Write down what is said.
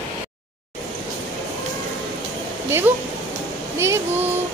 Devu Devu.